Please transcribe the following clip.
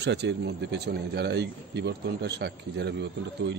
আছে এর মধ্যে পেছনে, যারা এই বিবর্তনটার সাক্ষী, যারা বিবর্তনটা তৈরি।